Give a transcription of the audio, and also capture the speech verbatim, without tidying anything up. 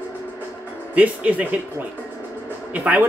This is a hit point. If I would